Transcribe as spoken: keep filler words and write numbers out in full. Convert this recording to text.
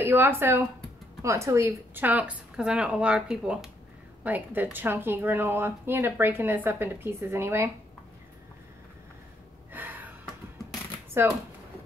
You also want to leave chunks, because I know a lot of people like the chunky granola. You end up breaking this up into pieces anyway. So.